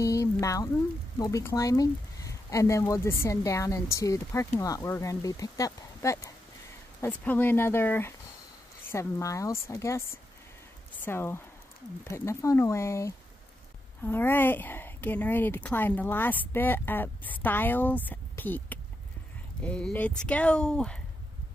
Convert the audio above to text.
Mountain we'll be climbing, and then we'll descend down into the parking lot where we're going to be picked up. But that's probably another 7 miles, I guess. So I'm putting the phone away. All right, getting ready to climb the last bit up Stiles Peak. Let's go.